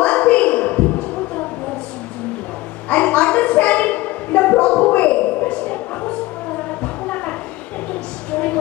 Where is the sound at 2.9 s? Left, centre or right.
Left.